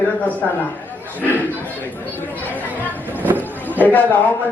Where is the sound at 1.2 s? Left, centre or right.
Left.